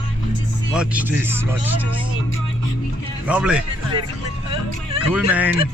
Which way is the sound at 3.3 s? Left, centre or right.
Centre.